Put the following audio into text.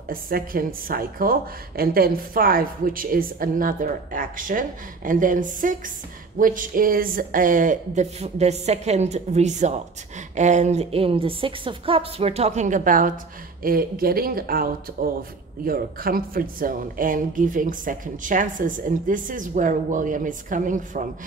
A second cycle, and then 5, which is another action, and then 6, which is the second result. And in the Six of Cups, we're talking about getting out of your comfort zone and giving second chances. And this is where William is coming from.